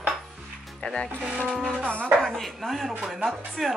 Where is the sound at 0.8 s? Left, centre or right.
Left.